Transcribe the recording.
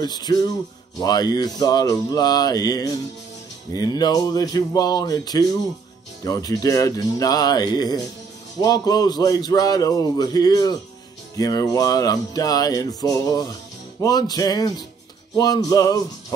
It's true. Why you thought of lying? You know that you wanted to. Don't you dare deny it. Walk those legs right over here. Give me what I'm dying for. One chance, one love.